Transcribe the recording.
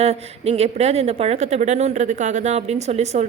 நீங்கள் எப்படியாவது இந்த பழக்கத்தை விடணுன்றதுக்காக தான் அப்படின்னு சொல்லி.